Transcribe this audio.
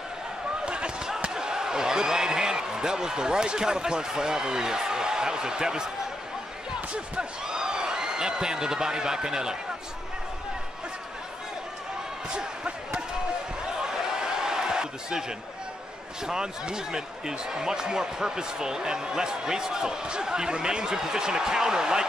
Oh, good right hand. And that was the right counterpunch for Alvarez. That was a devastating. Left hand to the body by Canelo. The decision. Khan's movement is much more purposeful and less wasteful. He remains in position to counter like.